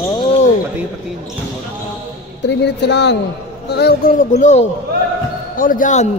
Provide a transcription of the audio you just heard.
Oh. Patingin, patingin. 3 minutes na lang. Kaya huwag ko magulo. Ako na dyan.